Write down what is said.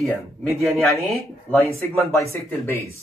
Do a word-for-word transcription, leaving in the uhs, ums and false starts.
Median يعني إيه؟ Line segment bisect ال base.